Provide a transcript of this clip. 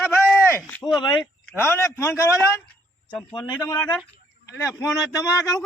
ભાઈ. શું હે ભાઈ? લાવ ને એક ફોન કરવા દો ને. ચમ, ફોન નહીં તમારા આગળ? એટલે ફોન હોય તમારે આગળ.